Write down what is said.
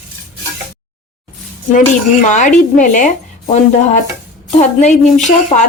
ನೋಡಿ, ಇದನ್ನ ಮಾಡಿದ್ಮೇಲೆ ಒಂದು 10-15 ನಿಮಿಷ.